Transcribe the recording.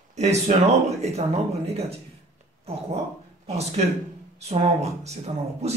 Et ce nombre est un nombre négatif. Pourquoi? Parce que ce nombre, c'est un nombre positif.